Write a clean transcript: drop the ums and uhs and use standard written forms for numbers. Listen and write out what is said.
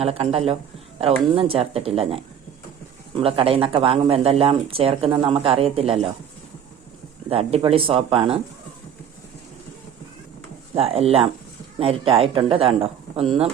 നിങ്ങൾ കണ്ടല്ലോ, വേറെ ഒന്നും ചേർത്തിട്ടില്ല ഞാൻ. നമ്മൾ കടയിൽ നിന്നൊക്കെ വാങ്ങുമ്പോൾ എന്തെല്ലാം ചേർക്കുന്നതെന്ന് നമുക്കറിയത്തില്ലല്ലോ. ഇത് അടിപൊളി സോപ്പാണ്. ഇതാ എല്ലാം മെരിറ്റായിട്ടുണ്ട്. ഇതാണ്ടോ, ഒന്നും.